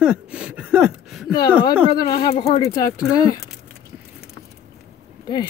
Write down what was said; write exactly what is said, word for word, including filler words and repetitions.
No, I'd rather not have a heart attack today. Dang.